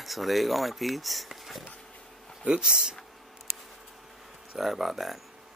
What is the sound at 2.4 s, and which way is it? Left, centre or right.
Speech, right.